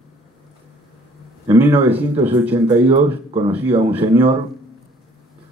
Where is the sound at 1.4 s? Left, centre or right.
Centre.